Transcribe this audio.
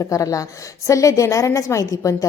सरकारला सल्ले देणाऱ्यांनाच माहिती, पण.